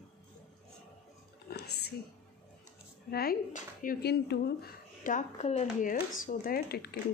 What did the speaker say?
See, right? You can do dark color here so that it can